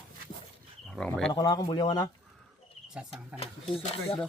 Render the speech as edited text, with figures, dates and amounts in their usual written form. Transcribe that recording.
Parang may Ako lang akong bulyawan na. Sasangka na.